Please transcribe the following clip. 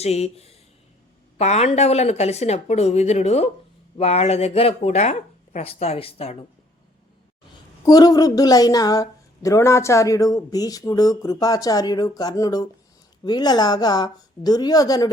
పాండవులను కలిసినప్పుడు విదురుడు వాళ్ళ దగ్గర కూడా ప్రస్తావిస్తాడు. కురువృద్ధులైన ద్రోణాచార్యుడు, భీష్ముడు, కృపాచార్యుడు, కర్ణుడు వీళ్ళలాగా దుర్యోధనుడు.